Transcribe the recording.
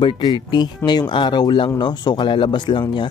30, ngayong araw lang, no? So kalalabas lang niya.